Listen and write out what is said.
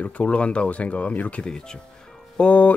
이렇게 올라간다고 생각하면 이렇게 되겠죠.